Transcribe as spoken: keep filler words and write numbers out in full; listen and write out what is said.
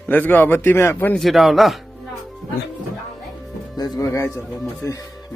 Let's go. अब तिमी पनि छिटो आऊ ल। Let's go guys. अब म चाहिँ।